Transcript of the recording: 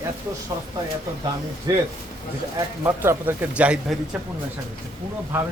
এত সস্তা, এত দামি ড্রেস, যেটা একমাত্র আপনাদেরকে জাহিদ ভাই দিচ্ছে, পূর্ণিমা শাড়ি দিচ্ছে। কোনোভাবে।